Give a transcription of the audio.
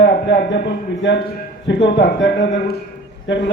आपले अध्यापक विद्यार्थी शिकवतात त्याकडे.